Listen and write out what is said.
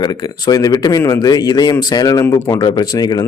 இருக்குது. ஸோ இந்த விட்டமின் வந்து இதயம் செயலிழப்பு போன்ற பிரச்சனைகள் வந்து